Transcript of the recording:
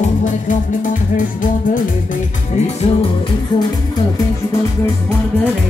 When I compliment her, she won't believe me. It's all, the things she done, girls wanna believe.